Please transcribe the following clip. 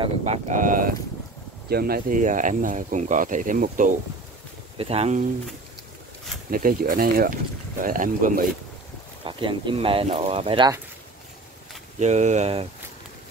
Các bác, chiều hôm nay thì em cũng có thấy thêm một tổ cái tháng này cây giữa này nữa. Rồi em vừa mới phát hiện chim mẹ nó bay ra. Giờ.